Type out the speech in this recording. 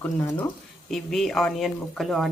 కున్నాను. ఇవి ఆనియన్ ముక్కలు.